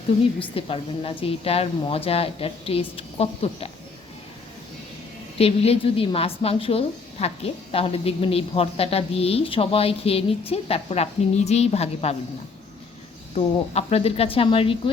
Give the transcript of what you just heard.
একদমই বুঝতে পারবেন না যে এটার মজা, এটার টেস্ট কতটা। টেবিলে যদি মাছ মাংস থাকে তাহলে দেখবেন এই ভর্তাটা দিয়েই সবাই খেয়ে নিচ্ছে, তারপর আপনি নিজেই ভাগে পাবেন না। তো আপনাদের কাছে আমার রিকোয়েস্ট।